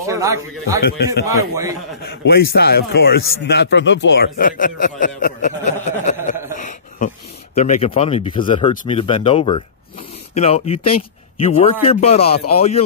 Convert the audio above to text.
I can get my weight. Waist high, of course, not from the floor. They're making fun of me because it hurts me to bend over. You know, you think you work your butt off all your